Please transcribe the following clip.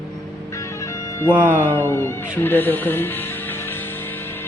Wow. Şimdi hadi bakalım.